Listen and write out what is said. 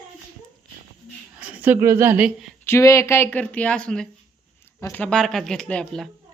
सगळं झालंय. चिवे काय करते? असू दे, असला बारकात घेतलाय आपला.